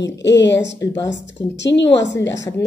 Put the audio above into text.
إيش؟ ال past continuous اللي أخذناه.